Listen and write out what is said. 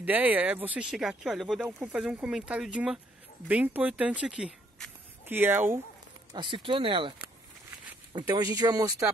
Ideia é você chegar aqui, olha, eu vou fazer um comentário de uma bem importante aqui, que é a citronela. Então a gente vai mostrar.